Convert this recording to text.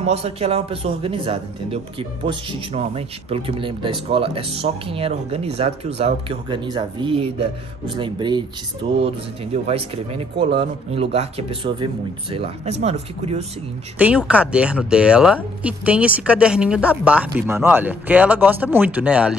Mostra que ela é uma pessoa organizada, entendeu? Porque post-it normalmente, pelo que eu me lembro da escola, é só quem era organizado que usava, porque organiza a vida, os lembretes todos, entendeu? Vai escrevendo e colando em lugar que a pessoa vê muito, sei lá. Mas, mano, eu fiquei curioso o seguinte. Tem o caderno dela e tem esse caderninho da Barbie, mano, olha. Porque ela gosta muito, né? A